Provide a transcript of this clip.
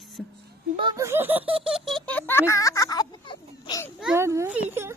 Baba. Nerede?